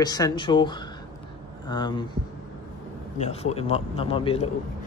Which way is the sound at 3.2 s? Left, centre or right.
Left.